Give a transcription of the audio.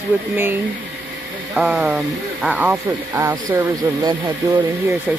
With me, I offered our service of letting her do it in here so